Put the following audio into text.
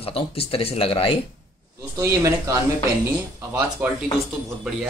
दिखाता हूँ किस तरह से लग रहा है। दोस्तों ये मैंने कान में पहननी है। आवाज़ क्वालिटी दोस्तों बहुत बढ़िया है।